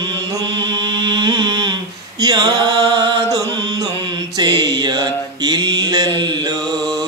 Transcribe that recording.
യാതൊന്നും ചെയ്യാൻ ഇല്ലല്ലോ.